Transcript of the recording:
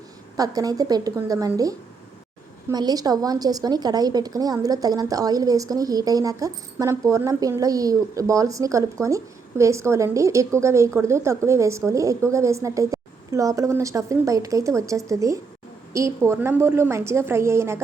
పక్కనైతే పెట్టుకుందామండి. మళ్ళీ stove on చేసుకొని కడాయి పెట్టుకుని అందులో తగినంత ఆయిల్ వేసుకొని హీట్ అయినాక మనం పూర్ణం పిండిలో ఈ బాల్స్ని కలుపుకొని వేసుకోవాలండి. ఎక్కువగా వేయకూడదు, తక్కువే వేసుకోవాలి. ఎక్కువగా వేసినట్టయితే లోపల ఉన్న స్టఫింగ్ బయటకైతే వచ్చేస్తుంది. ఈ పూర్ణం బూరెలు మంచిగా ఫ్రై అయినాక.